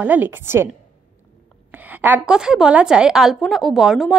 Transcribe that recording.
লিখছেন। এক কথায় বলা যায়, আলপনা ও বর্ণমালা।